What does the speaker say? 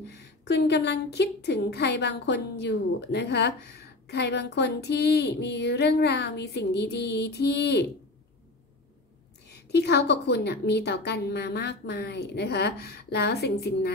คุณกำลังคิดถึงใครบางคนอยู่นะคะ ใครบางคนที่มีเรื่องราวมีสิ่งดีๆที่เขากับคุณเนี่ยมีต่อกันมามากมายนะคะ แล้วสิ่ง